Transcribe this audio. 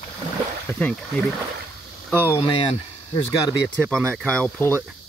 I think, maybe. Oh man, there's got to be a tip on that, Kyle. Pull it.